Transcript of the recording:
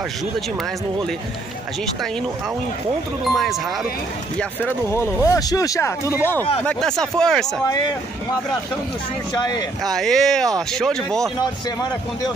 Ajuda demais no rolê. A gente tá indo ao encontro do mais raro e a Feira do Rolo. Ô, Xuxa, tudo bom? Como é que tá essa força? Aí, um abração do Xuxa aí. Aê, ó, show de bola. Final de semana com Deus.